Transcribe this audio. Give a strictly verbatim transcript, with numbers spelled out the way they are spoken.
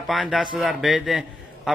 पाँच दस हज़ार भेज दें।